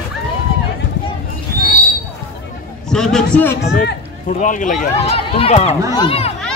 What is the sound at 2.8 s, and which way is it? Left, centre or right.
Speech, centre.